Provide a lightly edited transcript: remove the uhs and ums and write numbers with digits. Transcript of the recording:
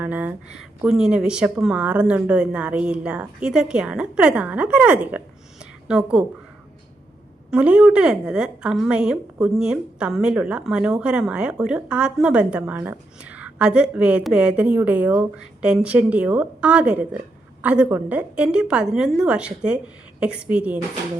കുഞ്ഞിന് വിശപ്പ് മാറുന്നുണ്ടോ എന്നറിയില്ല. ഇതൊക്കെയാണ് പ്രധാന പരാതികൾ. നോക്കൂ, മുലയൂട്ടൽ എന്നത് അമ്മയും കുഞ്ഞും തമ്മിലുള്ള മനോഹരമായ ഒരു ആത്മബന്ധമാണ്. അത് വേദനയുടെയോ ടെൻഷൻ്റെയോ ആകരുത്. അതുകൊണ്ട് എൻ്റെ 11 വർഷത്തെ എക്സ്പീരിയൻസിൽ.